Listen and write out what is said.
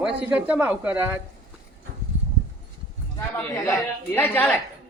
શિખર ચમ આવું કરે? લે ચાલે.